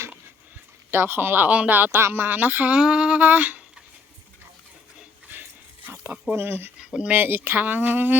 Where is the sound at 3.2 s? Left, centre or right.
Right.